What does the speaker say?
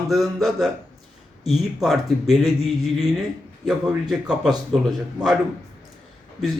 Sandığında da İyi Parti belediyeciliğini yapabilecek kapasite olacak. Malum biz